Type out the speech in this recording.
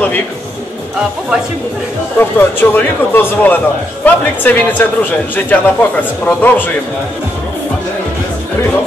Чоловік? Побачимо. Тобто чоловіку дозволено. Паблік — це Вінниця, друже. Життя на показ. Продовжуємо.